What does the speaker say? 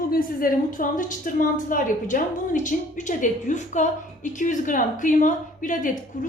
Bugün sizlere mutfağımda çıtır mantılar yapacağım. Bunun için 3 adet yufka, 200 gram kıyma, 1 adet kuru